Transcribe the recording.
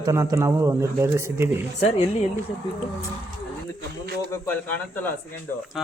ಅಂತ ನಾವು ನಿರ್ಧರಿಸಿದ್ದೀವಿ. ಸರ್, ಎಲ್ಲಿ ಎಲ್ಲಿ ಸರ್ ಪೀಕು? ಅಲ್ಲಿಂದ ಮುಂದೆ ಹೋಗ್ಬೇಕು, ಅಲ್ಲಿ ಕಾಣುತ್ತಲ್ಲ ಸೆಕೆಂಡು.